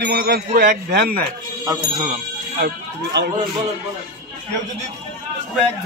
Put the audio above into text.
মনে করেন পুরো এক ভ্যান নেয়, আর কেউ যদি পুরো এক।